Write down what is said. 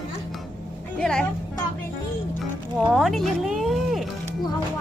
นี่อะไร สตรอเบอรี่ โหนี่เยลลี่ ว้าว